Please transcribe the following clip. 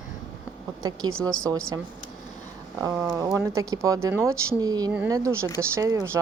От такі з лососем. Вони такі поодиночні і не дуже дешеві в.